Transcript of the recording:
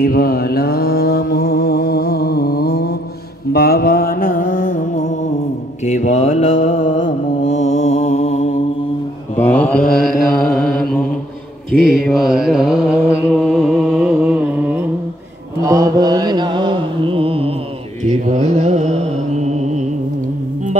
কেবলম বাবা নাম কেবলম। বাবা নাম কেবলম, বাবা নাম কেবলম।